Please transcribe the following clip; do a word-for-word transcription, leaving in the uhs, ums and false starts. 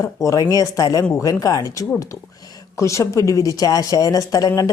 ഉറങ്ങിയ സ്ഥലം ഗുഹൻ കാണിച്ചു കൊടുത്തു. കുശപ്പുല്ല് വിരിച്ച ആ ശയനസ്ഥലം കണ്ട്.